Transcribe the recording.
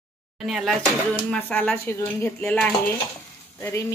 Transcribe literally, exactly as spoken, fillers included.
याला शिजवून मसाला शिजवून घेतलेला आहे. तरी मी.